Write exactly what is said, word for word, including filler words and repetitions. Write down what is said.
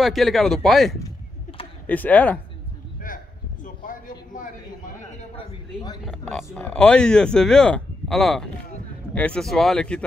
Aquele cara do pai? Esse era? É, seu pai deu pro Marinho, o Marinho deu pra mim. Olha, você viu? Olha lá. Esse assoalho aqui tá.